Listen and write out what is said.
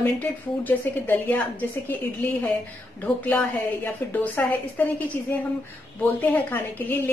Fermented food जैसे कि दलिया, जैसे कि इडली है, ढोकला है या फिर डोसा है, इस तरह की चीजें हम बोलते हैं खाने के लिए।